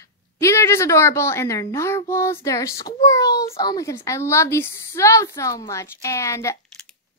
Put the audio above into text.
These are just adorable, and they're narwhals, they're squirrels. Oh my goodness, I love these so, so much. And